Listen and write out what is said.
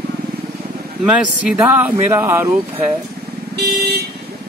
मैं सीधा, मेरा आरोप है।